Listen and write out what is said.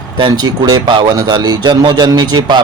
त्यांची कुळे पावन झाली. जन्मोजन्मीची पाप.